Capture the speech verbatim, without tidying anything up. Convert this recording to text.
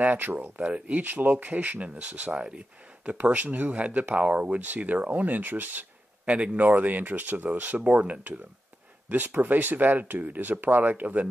Natural that at each location in the society, the person who had the power would see their own interests and ignore the interests of those subordinate to them. This pervasive attitude is a product of the